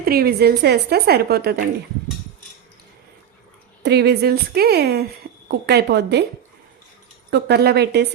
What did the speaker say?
3 whistles వేస్తే సరిపోతుందండి. 3 విజిల్స్కి cook అయిపోద్ది. కుక్కర్లో పెట్టేసి.